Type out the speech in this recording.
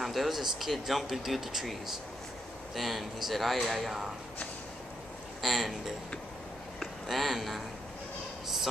There was this kid jumping through the trees. Then he said, "Ay, ay, ay." And then.